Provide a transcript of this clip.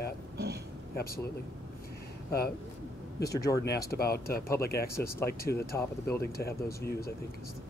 Absolutely. Mr. Jordan asked about public access, like to the top of the building to have those views, I think is.